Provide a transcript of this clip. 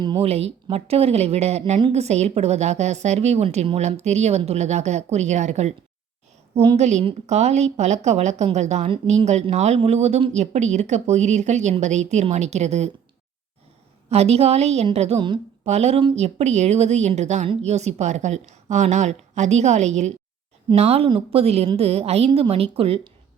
மூளை மற்றவர்களை விட நன்கு செயல்படுவதாக சர்வே ஒன்றின் மூலம் தெரிய வந்துள்ளதாக கூறுகிறார்கள். உங்களின் காலை பழக்க வழக்கங்கள் தான் நீங்கள் நாள் முழுவதும் எப்படி இருக்கப் போகிறீர்கள் என்பதை தீர்மானிக்கிறது. அதிகாலை என்றதும் பலரும் எப்படி எழுவது என்றுதான் யோசிப்பார்கள். ஆனால் அதிகாலையில் 4:30லிருந்து 5 மணிக்குள்.